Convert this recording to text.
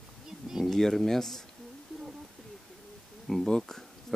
Гермес, бог.